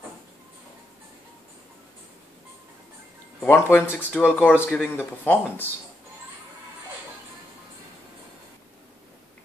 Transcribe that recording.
The 1.6 dual core is giving the performance.